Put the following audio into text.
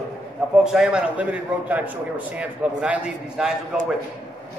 Now, folks, I am on a limited road time show here at Sam's Club. When I leave, these knives will go with me.